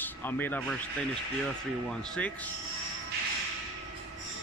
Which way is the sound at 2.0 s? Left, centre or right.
Centre.